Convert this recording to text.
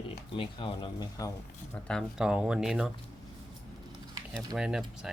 ไม่เข้านะไม่เข้ามาตามต่อวันนี้เนาะ แคปไว้นะสาย